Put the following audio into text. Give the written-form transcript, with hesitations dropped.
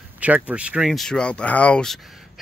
Check for screens throughout the house.